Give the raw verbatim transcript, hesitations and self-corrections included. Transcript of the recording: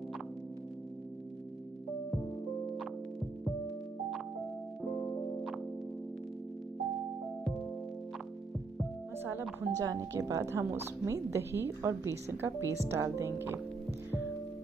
मसाला भुन जाने के बाद हम उसमें दही और बेसन का पेस्ट डाल देंगे।